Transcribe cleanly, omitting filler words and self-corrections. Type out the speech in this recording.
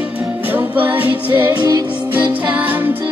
Nobody takes the time to.